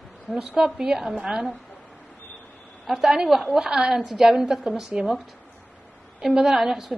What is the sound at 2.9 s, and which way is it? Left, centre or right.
A woman's voice, centre.